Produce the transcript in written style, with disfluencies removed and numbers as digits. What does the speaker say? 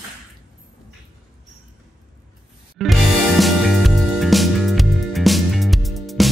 (no speech)